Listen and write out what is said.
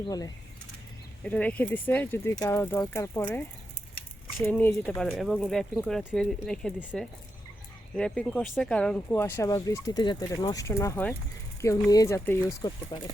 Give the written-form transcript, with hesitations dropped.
বলে এটা রেখে দিছে, যদি কারো দরকার পড়ে সে নিয়ে যেতে পারবে। এবং র্যাপিং করে থুয়ে রেখে দিছে। র্যাপিং করছে কারণ কুয়াশা বা বৃষ্টিতে যাতে এটা নষ্ট না হয়, কেউ নিয়ে যাতে ইউজ করতে পারে।